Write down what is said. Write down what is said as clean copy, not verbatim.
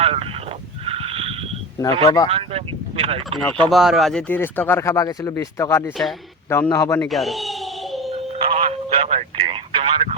নকবা। ইমান দম দিছে ভাইটি। নকবা আৰু, আজি 30 টকাৰ খাবা গৈছিলোঁ, 20 টকা দিছে, দম নহ'ব নেকি আৰু? অ, আচ্ছা ভাইটি, তোমাৰ।